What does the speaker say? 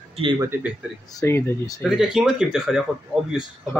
ټي آی به ته بهتري. صحیح ده جی، صحیح. ځکه چې قیمت کې به ښه دی، خو اوبویس.